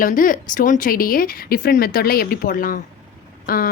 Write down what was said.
வந்து stone செயினையே different மெத்தடில் எப்படி போடலாம்.